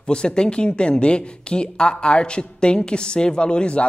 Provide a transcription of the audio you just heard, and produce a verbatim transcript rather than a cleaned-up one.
Você tem que entender que a arte tem que ser valorizada.